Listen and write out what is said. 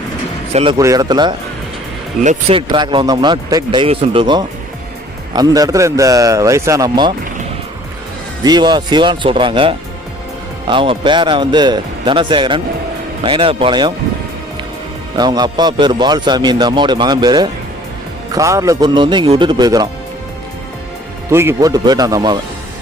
செல்லக்கூடிய இடத்துல left side ட்ராக்கில் வந்தோம்னா டெக் டைவர்ஷன் இருக்கும். அந்த இடத்துல இந்த வயசான அம்மா ஜீவா சிவான்னு சொல்கிறாங்க. அவங்க பேரன் வந்து தனசேகரன், நயினார்பாளையம். அவங்க அப்பா பேர் பால்சாமி, இந்த அம்மாவுடைய மகன் பேர். காரில் கொண்டு வந்து இங்கே விட்டுட்டு போயிருக்கிறான். தூக்கி போட்டு போயிட்டான் அந்த அம்மாவை.